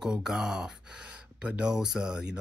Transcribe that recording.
Gauff, Badosa,